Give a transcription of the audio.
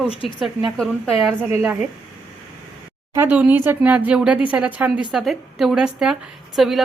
पौष्टिक चटण्या करून तयार झालेल्या आहेत. ह्या दोन्ही चटण्या जेवढ्या दिसायला छान दिसतात आहेत तेवढ्याच त्या चवीला.